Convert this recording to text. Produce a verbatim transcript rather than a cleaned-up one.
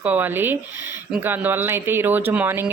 కోవాలి. ఇంకా అందువలన అయితే ఈరోజు మార్నింగ్.